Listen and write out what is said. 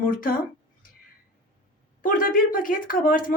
Yumurta. Burada bir paket kabartma